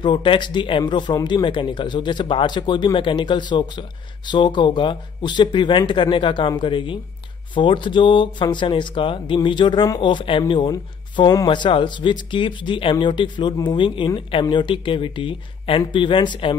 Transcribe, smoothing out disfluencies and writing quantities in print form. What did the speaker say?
Protects the embryo from the mechanical shock. जैसे बाहर से कोई भी मैकेनिकल शॉक होगा उससे प्रिवेंट करने का काम करेगी। फोर्थ जो फंक्शन है इसका, the mesoderm of amnion form muscles which keeps the amniotic fluid moving in amniotic cavity and prevents